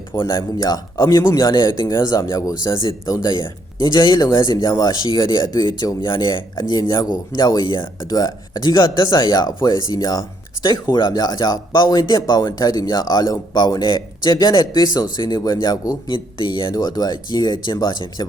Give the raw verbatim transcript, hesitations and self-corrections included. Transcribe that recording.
ဖော်နိုင်မှုများအောင်မြင်မှုများနဲ့သင်ခန်းစာများကိုဆန်းစစ်သုံးသပ်ရန်ငြိမ်းချမ်းရေးလုပ်ငန်းစဉ်များမှာရှိခဲ့တဲ့အတွေ့အကြုံများနဲ့အမြင်များကိုမျှဝေရန်အတွက်အဓိကသက်ဆိုင်ရာအဖွဲ့အစည်းများ stakeholder များအကြားပါဝင်တဲ့ပါဝင်ထိုက်သူများအားလုံးပါဝင်တဲ့ကျယ်ပြန့်တဲ့တွေ့ဆုံဆွေးနွေးပွဲများကိုမြှင့်တင်ရန်တို့အတွက်ရည်ရွယ်ကျင်းပခြင်းဖြစ်။